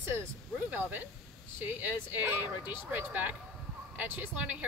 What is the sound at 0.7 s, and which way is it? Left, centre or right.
Speech, right.